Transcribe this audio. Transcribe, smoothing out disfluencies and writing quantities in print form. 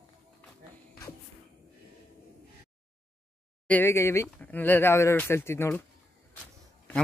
കൈവി എല്ലാവരും അവരവരുടെ സ്ഥലത്തിരുന്നോളൂ.